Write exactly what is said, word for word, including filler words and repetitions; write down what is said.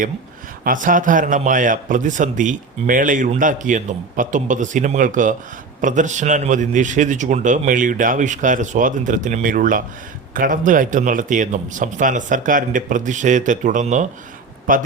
അസാധാരണമായ പ്രതിസന്ധി മേളയിലുണ്ടാക്കിയെന്നും പത്തൊമ്പത് സിനിമകൾക്ക് പ്രദർശനാനുമതി നിഷേധിച്ചുകൊണ്ട് മേളയുടെ ആവിഷ്കാര സ്വാതന്ത്ര്യത്തിന് മേലുള്ള കടന്നുകയറ്റം നടത്തിയെന്നും സംസ്ഥാന സർക്കാരിന്റെ പ്രതിഷേധത്തെ തുടർന്ന്.